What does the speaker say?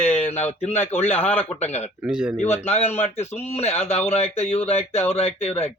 ನಾವು ತಿನ್ನಕ್ಕೆ ಒಳ್ಳೆ ಆಹಾರ ಕೊಟ್ಟಂಗಾಗತ್ತೆ. ನಿಜ ನಿಜ. ಇವತ್ತು ನಾವೇನ್ ಮಾಡ್ತೀವಿ, ಸುಮ್ಮನೆ ಅದು ಅವ್ರು ಹಾಕ್ತೆ, ಇವ್ರು ಹಾಕ್ತೆ, ಅವ್ರು ಹಾಕ್ತೆ, ಇವ್ರು ಹಾಕ್ತೆ.